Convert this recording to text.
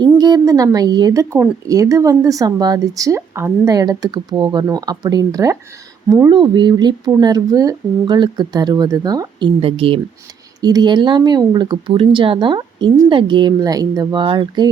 இங்கேருந்து நம்ம எது வந்து சம்பாதிச்சு அந்த இடத்துக்கு போகணும் அப்படின்ற முழு விழிப்புணர்வு உங்களுக்கு தருவது தான் இந்த கேம். இது எல்லாமே உங்களுக்கு புரிஞ்சாதான் இந்த கேமில் இந்த வாழ்க்கை.